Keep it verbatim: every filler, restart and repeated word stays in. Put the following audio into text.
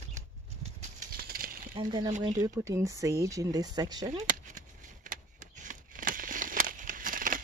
And then I'm going to be putting sage in this section.